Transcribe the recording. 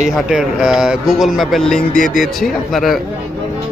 এই হাটের গুগল ম্যাপের লিঙ্ক দিয়ে দিয়েছি, আপনারা।